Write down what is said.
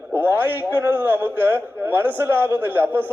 വായിക്കുന്നത് നമുക്ക് മനസ്സിലാകുന്നില്ല. അപ്പൊ.